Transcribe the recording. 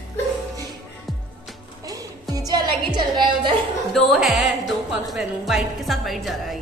पीछे अलग ही चल रहा है उधर। दो है, दो कौन से पहनूं? व्हाइट के साथ व्हाइट जा रहा है।